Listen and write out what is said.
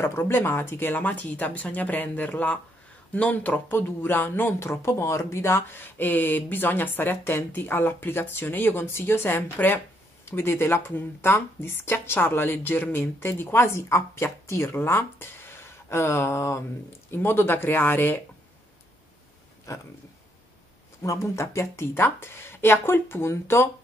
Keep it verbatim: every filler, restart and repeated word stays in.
Problematiche. La matita bisogna prenderla non troppo dura, non troppo morbida e bisogna stare attenti all'applicazione. Io consiglio sempre, vedete la punta, di schiacciarla leggermente, di quasi appiattirla, eh, in modo da creare eh, una punta appiattita, e a quel punto.